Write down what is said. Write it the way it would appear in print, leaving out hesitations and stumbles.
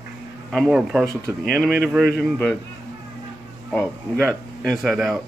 I'm more partial to the animated version, but oh, we got Inside Out.